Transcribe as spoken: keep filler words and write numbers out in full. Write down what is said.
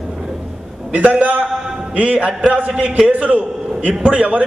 నిజంగా ఈ అట్రాసిటీ కేసులు ఇప్పుడు ఎవరి